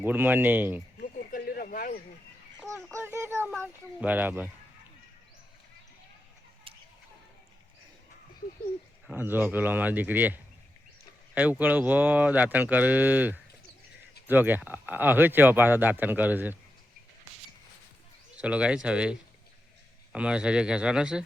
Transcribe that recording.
Good morning. બરાબર. હા, જો પેલો અમારી દીકરી એ ઉકળો ઉભો દાંતણ કર. જો કે હવે છે પાછા દાંતણ કરે છે. ચલો ગાઈસ, હવે અમારે શરીર ખેંચવાનો છે.